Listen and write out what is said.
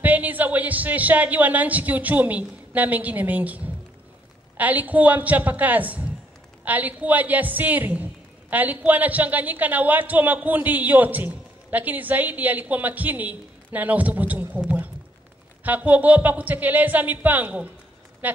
Kampeni za uwezeshaji wananchi kiuchumi na mengine mengi. Alikuwa mchapakazi, alikuwa jasiri, alikuwa anachanganyika na watu wa makundi yote, lakini zaidi alikuwa makini na ana uthubutu mkubwa. Hakuogopa kutekeleza mipango.